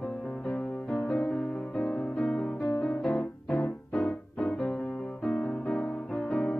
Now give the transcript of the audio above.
(no speech)